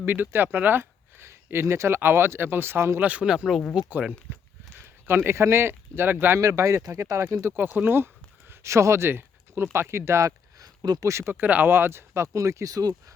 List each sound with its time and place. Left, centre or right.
0.0 s speech: right
3.0 s speech: centre
3.8 s speech: right
5.0 s speech: right
6.4 s speech: right
7.5 s speech: right
10.8 s speech: right
11.1 s speech: right